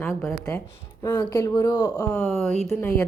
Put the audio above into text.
ಬರುತ್ತೆ. ಕೆಲವರು ಇದನ್ನು.